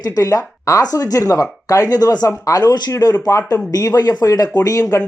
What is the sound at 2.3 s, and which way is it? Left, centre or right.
Speech, left.